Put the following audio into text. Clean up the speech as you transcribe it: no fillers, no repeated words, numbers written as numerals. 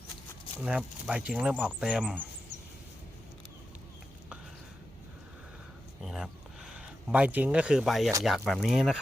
นะครับใบจริงเริ่มออกเต็ม นี่นะครับ ใบจริงก็คือใบหยักๆแบบนี้นะ